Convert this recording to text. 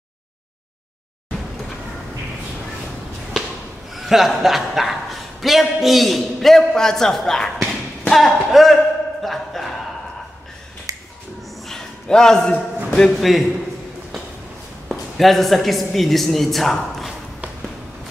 Black bee, black butterfly. Yazi Black bee. Yazi sakhe isibindi sinethambo.